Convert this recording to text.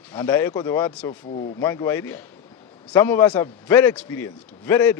And I echo the words of Mwangi wa Iria. Some of us are very experienced, very